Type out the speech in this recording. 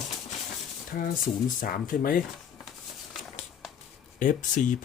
ถ้า 03 ใช่ไหม FC